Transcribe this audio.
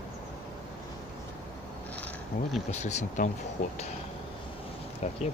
Вот непосредственно там вход. Так, я